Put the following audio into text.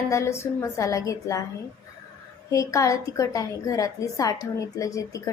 कांदा लसूण मसाला घेतला आहे. हे काळं तिखट आहे, घरातली साठवणीतलं जे तिखट.